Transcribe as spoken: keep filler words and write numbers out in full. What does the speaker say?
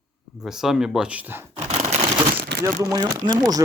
Ви самі бачите. Я думаю, не може.